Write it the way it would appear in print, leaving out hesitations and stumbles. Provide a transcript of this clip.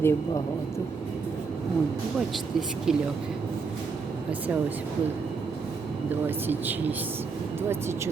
Багато. Вон, бачите, скільки. А ця ось по 26, 24.